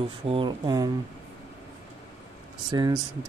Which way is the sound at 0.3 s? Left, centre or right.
Centre.